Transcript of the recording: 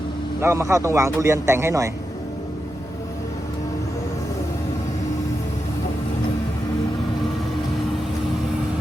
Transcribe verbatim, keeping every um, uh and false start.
แล้วก็มาเข้าตรงหว่างทุเรียนแต่งให้หน่อย